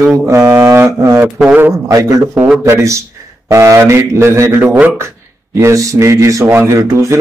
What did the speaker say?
To 4, I equal to 4, that is need less than equal to work. Yes, need is 1020.